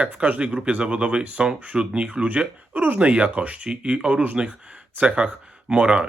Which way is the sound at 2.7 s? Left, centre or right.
Right.